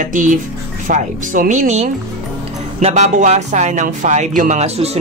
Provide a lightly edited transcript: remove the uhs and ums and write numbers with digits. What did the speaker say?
Negative 5. So, meaning, nababawasan ng 5 yung mga susunod.